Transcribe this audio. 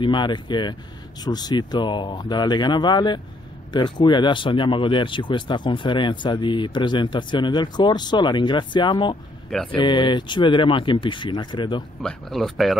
Di mare che sul sito della Lega Navale, per cui adesso andiamo a goderci questa conferenza di presentazione del corso, la ringraziamo. Grazie a voi. E ci vedremo anche in piscina, credo. Beh, lo spero.